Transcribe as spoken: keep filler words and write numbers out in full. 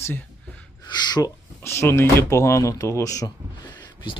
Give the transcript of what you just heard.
Що, що не є погано, того що після.